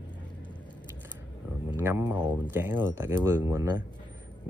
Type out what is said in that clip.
Rồi mình ngắm màu mình chán rồi, tại cái vườn mình á.